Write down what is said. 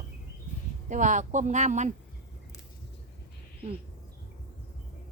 แต่ว่าความงามมัน